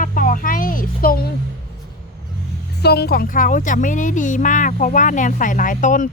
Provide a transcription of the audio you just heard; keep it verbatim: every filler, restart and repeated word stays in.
ต่อให้ทรง ทรงของเขาจะไม่ได้ดีมาก เพราะว่าแนนใส่หลายต้น